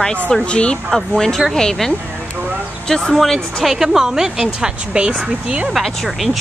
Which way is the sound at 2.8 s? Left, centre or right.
Centre.